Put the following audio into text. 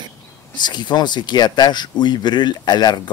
Ce qu'ils font, c'est qu'ils attachent ou ils brûlent à l'argon.